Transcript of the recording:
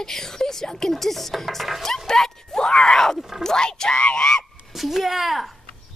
We suck in this stupid world! Play try it! Yeah!